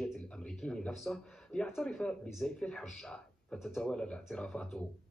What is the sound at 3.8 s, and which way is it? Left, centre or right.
Speech, left.